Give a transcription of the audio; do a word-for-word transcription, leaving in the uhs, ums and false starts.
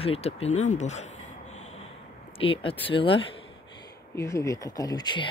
Топинамбур. И отцвела ежевика колючая.